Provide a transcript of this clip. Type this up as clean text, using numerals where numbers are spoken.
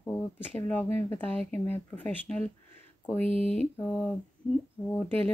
वो पिछले व्लॉग में भी बताया कि मैं प्रोफेशनल कोई वो टेलर।